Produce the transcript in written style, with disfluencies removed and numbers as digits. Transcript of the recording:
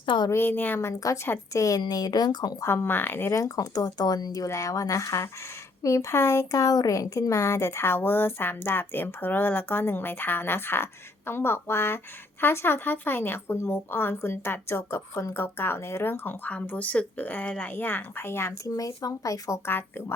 Story เนี่ยมันก็ชัดเจนในเรื่องของความหมายในเรื่องของตัวตนอยู่แล้วนะคะ มีไพ่9เหรียญขึ้นมา The Tower 3 ดาบ The Emperor แล้วก็ 1 ไม้เท้านะคะ ต้องบอกว่าถ้าชาวธาตุไฟเนี่ยคุณ move on คุณตัดจบกับคนเก่าๆ ในเรื่องของความรู้สึกหรืออะไรหลายอย่าง พยายามที่ไม่ต้องไปโฟกัสหรือว่า